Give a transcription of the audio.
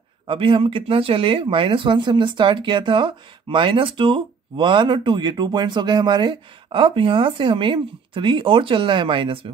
अभी हम कितना चले, -1 से हमने स्टार्ट किया था, -2, 1 और 2, ये 2 पॉइंट्स हो गए हमारे। अब यहाँ से हमें 3 और चलना है माइनस में।